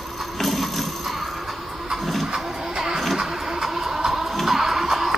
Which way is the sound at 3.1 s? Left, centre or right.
Centre.